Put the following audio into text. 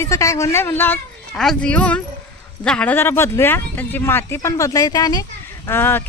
काय होणार नाही म्हणलं, आज येऊन झाडं जरा बदलूया, त्यांची माती पण बदलायते आणि.